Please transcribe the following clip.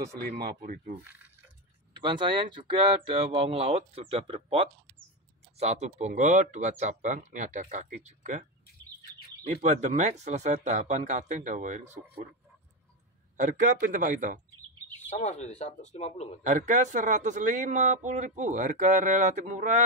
150.000. Depan saya juga ada wong laut sudah berpot, satu bonggol, dua cabang. Ini ada kaki juga. Ini buat demek selesai tahapan cutting dan wiring subur. Harga pinten Pak Wito? Sama 150 Mas. Harga 150.000, harga relatif murah.